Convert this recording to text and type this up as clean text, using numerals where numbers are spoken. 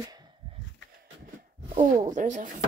Oh, there's a